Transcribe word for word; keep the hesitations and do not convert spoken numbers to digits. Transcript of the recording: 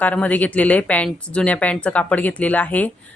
आकारामध्ये घेतलेलं आहे. पॅन्ट, जुन्या पॅन्टचं कापड घेतलेलं आहे.